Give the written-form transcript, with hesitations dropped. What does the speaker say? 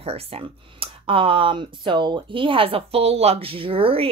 Person. So he has a full luxurious